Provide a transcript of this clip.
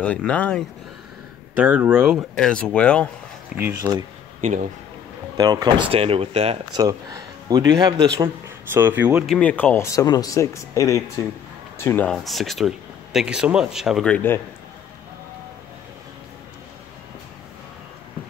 Really nice. Third row as well. Usually, you know, they don't come standard with that. So we do have this one. So if you would, give me a call, 706-882-2963. Thank you so much. Have a great day.